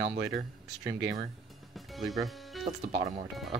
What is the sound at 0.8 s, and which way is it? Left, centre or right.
Speech, centre.